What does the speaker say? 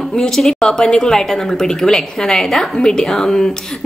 Mutually perpendicular ആയിട്ട് നമ്മൾ പിടിക്കും അല്ലേ? അതായത്.